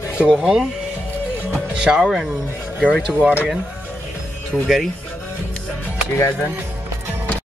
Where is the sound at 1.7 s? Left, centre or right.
Centre.